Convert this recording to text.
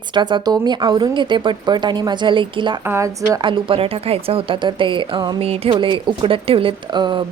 एक्स्ट्राचा, तो मी आवरून घेते पटपट. आणि माझ्या लेकीला आज आलू पराठा खायचा होता, तर ते मी ठेवले, उकडत ठेवलेत.